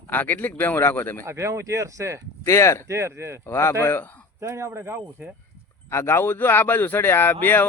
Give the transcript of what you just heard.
આ કેટલીક ભેહું રાખો તમે? આ ભેહું 13 છે. 13? 13 13. વાહ ભાઈ. ત્રણ આપણે ગાવું છે. આ ગાવું જો આ બાજુ સડે, આ બે.